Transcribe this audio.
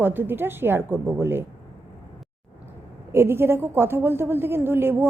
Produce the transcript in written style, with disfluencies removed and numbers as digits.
পদ্ধতিটা শেয়ার করব বলে। এদিকে দেখো কথা বলতে বলতে কিন্তু লেবু।